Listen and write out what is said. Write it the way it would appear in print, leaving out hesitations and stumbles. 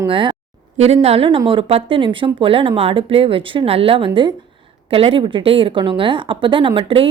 இருந்தாலும் நம்ம ஒரு 10 நிமிஷம் போல் நம்ம அடுப்புலேயே வச்சு நல்லா வந்து கிளறி விட்டுட்டே இருக்கணுங்க. அப்போ தான் நம்ம ட்ரே.